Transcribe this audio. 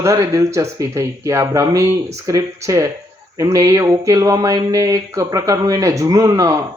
વધારે દિલચસ્પી થઈ કે આ બ્રાહ્મી સ્ક્રિપ્ટ છે, એમને એ ઉકેલવામાં એમને એક પ્રકારનું એને જુનૂન.